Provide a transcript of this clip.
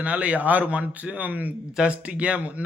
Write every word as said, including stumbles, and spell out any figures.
அதனால யார் மனசும் ஜஸ்ட் கேம்.